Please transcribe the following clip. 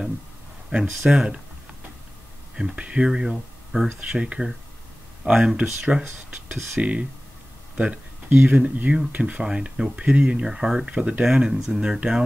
And said, "Imperial Earthshaker, I am distressed to see that even you can find no pity in your heart for the Dannans in their